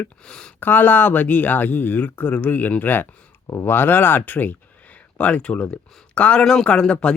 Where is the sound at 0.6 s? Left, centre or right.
Left.